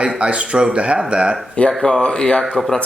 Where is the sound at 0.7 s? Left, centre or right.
Right.